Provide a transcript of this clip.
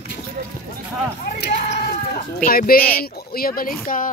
Arben, uya balay sa.